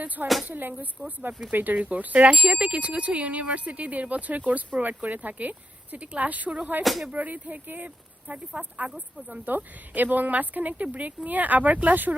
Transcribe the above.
6 মাসের language course বা preparatory course. রাশিয়াতে কিছু কিছু ইউনিভার্সিটি 1.5 বছরের কোর্স প্রোভাইড করে থাকে। সেটি ক্লাস শুরু হয় ফেব্রুয়ারি থেকে 31 আগস্ট পর্যন্ত এবং মাঝখানে একটা ব্রেক নিয়ে আবার ক্লাস শুরু।